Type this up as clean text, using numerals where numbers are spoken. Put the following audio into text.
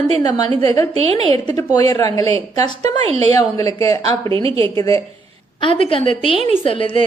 வந்து இந்த மனிதர்கள் தேனை எடுத்துட்டு போயிடுறாங்களே, கஷ்டமா இல்லையா உங்களுக்கு அப்படின்னு கேக்குது. அதுக்கு அந்த தேனி சொல்லுது,